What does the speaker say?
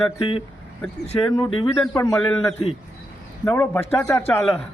નથી, શેરનું ડિવિડન્ડ પણ મળેલ નથી. નવરો ભ્રષ્ટાચાર ચાલે.